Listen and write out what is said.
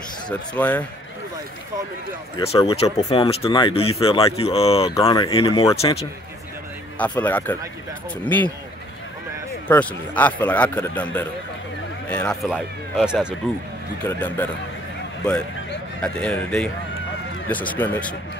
That's playing. Yes, sir. With your performance tonight, do you feel like you garnered any more attention? I feel like I could, to me, personally, I feel like I could have done better. And I feel like us as a group, we could have done better. But at the end of the day, this is a scrimmage.